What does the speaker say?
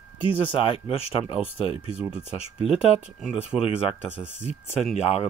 Dieses Ereignis stammt aus der Episode Zersplittert und es wurde gesagt, dass es 17 Jahre